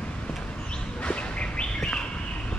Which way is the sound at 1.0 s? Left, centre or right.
Left.